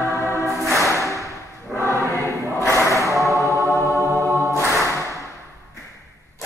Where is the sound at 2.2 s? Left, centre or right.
Right.